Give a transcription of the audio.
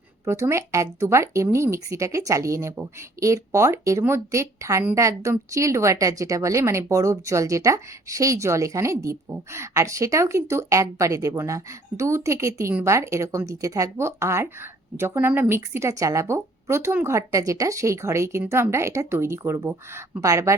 প্রথমে এক দুবার এমনি মিক্সিটাকে চালিয়ে নেব। এরপর এর মধ্যে ঠান্ডা একদম চিল্ড ওয়াটার যেটা বলে, মানে বরফ জল যেটা, সেই জল এখানে দিব। আর সেটাও কিন্তু একবারে দেব না, 2 থেকে 3 বার এরকম দিতে থাকবো। আর যখন আমরা মিক্সিটা চালাবো, প্রথম ঘরটা যেটা, সেই ঘরেই কিন্তু আমরা এটা তৈরি করব। বারবার।